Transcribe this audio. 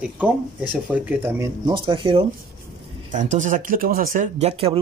Ecom, ese fue el que también nos trajeron. Entonces aquí lo que vamos a hacer, ya que abrimos